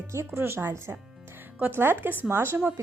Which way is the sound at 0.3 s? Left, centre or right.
Right.